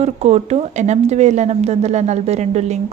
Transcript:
Court 8842 link.